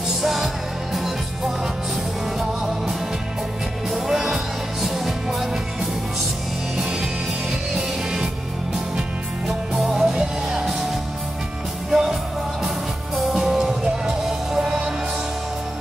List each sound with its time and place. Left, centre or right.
0.2 s music: centre
3.9 s music: centre
9.5 s music: centre
11.9 s music: centre